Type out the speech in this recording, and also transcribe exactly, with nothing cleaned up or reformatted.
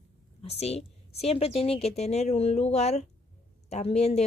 Así, siempre tiene que tener un lugar también de